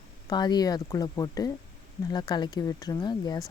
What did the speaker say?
பாதியை அதுக்குள்ளே போட்டு நல்லா கலக்கி விட்டுருங்க. கேஸ்.